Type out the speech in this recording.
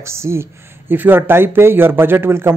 C. If you are type A, your budget will come